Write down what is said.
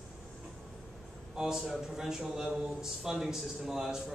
Also, provincial level funding system allows for